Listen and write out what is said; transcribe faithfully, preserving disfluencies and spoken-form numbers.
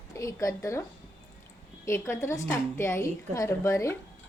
एकत्र एकत्रच टाकते आई एकत्र. हरभरे.